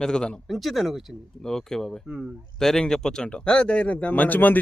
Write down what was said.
మెతకదనం. మంచితనం వచ్చింది. ఓకే బాబాయ్, ధైర్యంగా చెప్పొచ్చు అంటావు. ధైర్యం. మంచి మంది.